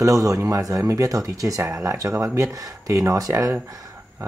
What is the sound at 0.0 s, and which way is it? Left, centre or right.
A man's voice, right.